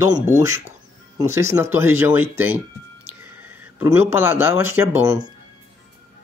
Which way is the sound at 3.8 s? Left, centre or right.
Centre.